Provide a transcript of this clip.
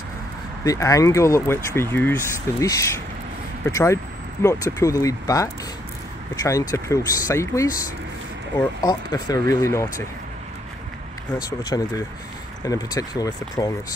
The angle at which we use the leash, we're trying not to pull the lead back, we're trying to pull sideways or up if they're really naughty. That's what we're trying to do, and in particular with the prong.